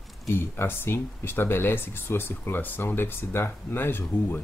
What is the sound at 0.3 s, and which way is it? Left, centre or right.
Speech, left.